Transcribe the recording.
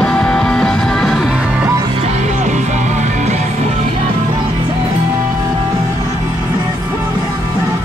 As time goes on, this will get better. This will get better.